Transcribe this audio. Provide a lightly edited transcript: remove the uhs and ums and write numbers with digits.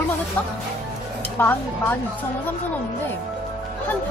했다? 12,000원, 3,000원인데 한.